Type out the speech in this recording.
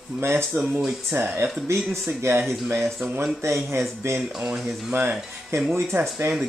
Master Muay Thai. After beating Sagat, his master, one thing has been on his mind. Can Muay Thai stand